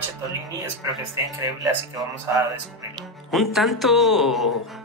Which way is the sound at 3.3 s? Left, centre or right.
Centre.